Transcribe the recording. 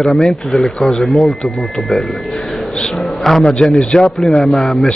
Veramente delle cose molto molto belle. Ama Janis Joplin, ama me.